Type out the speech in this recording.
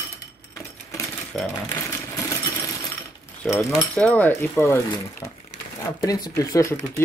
Целое. Все, одно целое и половинка. А, в принципе, все, что тут